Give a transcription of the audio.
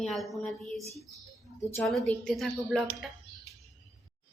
আলপনা দিয়েছি। তো চলো দেখতে থাকো ব্লগটা।